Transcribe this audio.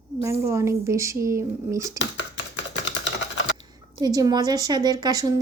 Mango অনেক বেশি মিষ্টি। তো এই যে মজার স্বাদের কাসুন্দি।